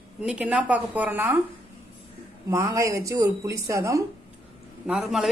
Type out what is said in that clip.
இன்றைக்கி என்ன பார்க்க போகிறோன்னா, மாங்காய் வச்சு ஒரு புளி சாதம் நார்மலாகவே.